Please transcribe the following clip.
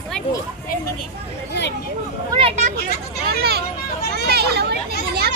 वडणी, वडणी घे, वडणी. पुढे टाकू. मम्मी, मम्मी, हिला वडणी दिली.